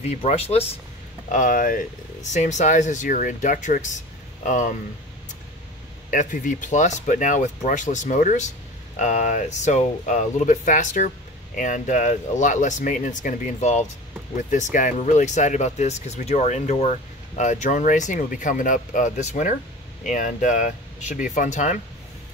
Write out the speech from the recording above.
Brushless. Same size as your Inductrix FPV Plus, but now with brushless motors. So a little bit faster and a lot less maintenance going to be involved with this guy. And we're really excited about this because we do our indoor drone racing. Will be coming up this winter, and should be a fun time.